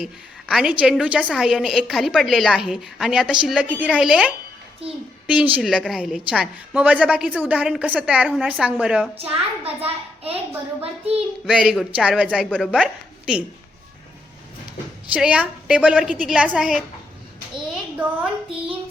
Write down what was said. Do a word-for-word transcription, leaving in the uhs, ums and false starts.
आणि चेंडूच्या सहाय्याने एक खाली पडलेला आहे. आणि आता शिल्लक किती राहिले? तीन. तीन शिल्लक राहिले. छान. मग वजाबाकीचं उदाहरण कसं तयार होणार सांग बरं. चार वजा एक बरोबर तीन. Very good. चार वजा एक बरोबर तीन. श्रेया, टेबलवर किती ग्लास आहेत? एक, दोन, तीन.